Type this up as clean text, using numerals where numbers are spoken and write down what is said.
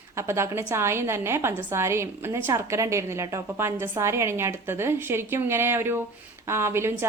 അപ്പോൾ ഇതാക്കുന്ന ചായയും തന്നെ പഞ്ചസാരയും, ഇന്ന് ശർക്കര ഉണ്ടായിരുന്നില്ല കേട്ടോ. അപ്പോൾ പഞ്ചസാരയാണ് ഞാൻ എടുത്തത്. ശരിക്കും ഇങ്ങനെ ഒരു ആവിലും.